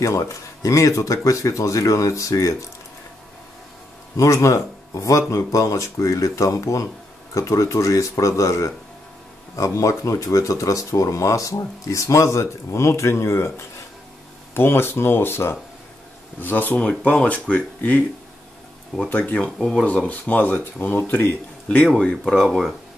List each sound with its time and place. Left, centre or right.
0.0 s speech: left
4.2 s speech: left
14.5 s speech: left
16.3 s speech: left
19.0 s speech: left
22.2 s speech: centre